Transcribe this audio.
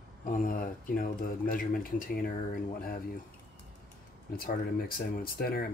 on the, you know, the measurement container and what have you. And it's harder to mix in when it's thinner. It